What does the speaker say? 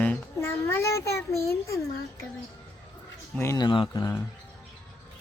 നമ്മളിവിടെ മീൻ നോക്കുന്നത്. മീനിനെ നോക്കണ.